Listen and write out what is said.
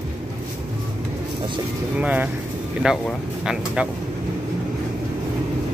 Nó sẽ kiếm cái đậu đó, ăn đậu.